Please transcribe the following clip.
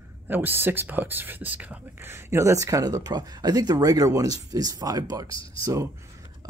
That was $6 for this comic. You know, that's kind of the problem. I think the regular one is $5. So.